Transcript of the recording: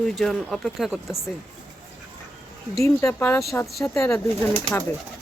দুইজন অপেক্ষা করতেছে, ডিমটা পাড়ার সাথে সাথে এরা দুইজনে খাবে।